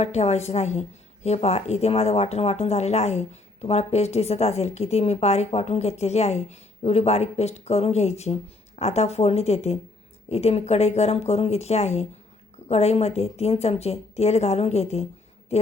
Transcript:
ठेवायचं नाही. हे पहा, इथे माझं वाटण वाटून झालेलं आहे. तुम्हाला पेस्ट दिसत असेल किती मी बारीक वाटून घेतलेली आहे. एवढी बारीक पेस्ट करून घ्यायची. आता फोडणी देते. इथे मी कढई गरम करून घेतली आहे. कढईमध्ये 3 चमचे तेल घालून घेते. तेल.